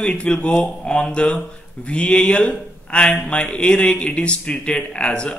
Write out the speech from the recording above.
It will go on the VAL, and my AREG, it is treated as a